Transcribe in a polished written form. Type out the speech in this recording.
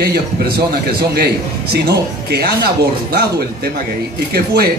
Aquellas personas que son gay, sino que han abordado el tema gay y que fue.